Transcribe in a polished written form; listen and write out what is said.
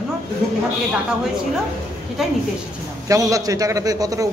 এখান থেকে ডাকা হয়েছিল, সেটাই নিতে এসেছিলাম। কেমন লাগছে এই টাকাটা পেয়ে? কতটা?